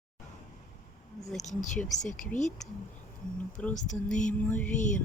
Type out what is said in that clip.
Закінчився квітень, ну просто неймовірно.